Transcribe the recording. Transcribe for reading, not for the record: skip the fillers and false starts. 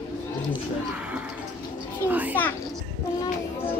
Timsah. Timsah. Bunlar.